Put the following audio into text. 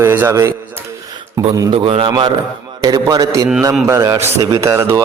হয়ে যাবে। বন্ধুগণ আমার, এরপরে 3 নাম্বার আসছে পিতার দোয়া।